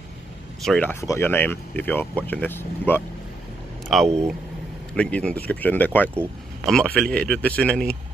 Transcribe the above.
Sorry that I forgot your name if you're watching this, but I will link these in the description. They're quite cool. I'm not affiliated with this in any